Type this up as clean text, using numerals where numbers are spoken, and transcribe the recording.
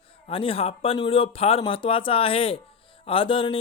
आणि हा पण व्हिडिओ फार महत्त्वाचा आहे. आदरणीय.